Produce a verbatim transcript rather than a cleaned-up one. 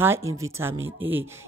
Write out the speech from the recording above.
High in vitamin A.